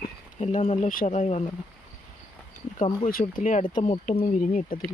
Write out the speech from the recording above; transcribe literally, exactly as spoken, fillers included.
എല്ലാം നല്ല ഉഷാറായി വന്നത്. കമ്പ് വെച്ച് കൊടുത്തില്ലേ അടുത്ത മുട്ടൊന്നും വിരിഞ്ഞ് കിട്ടത്തില്ല.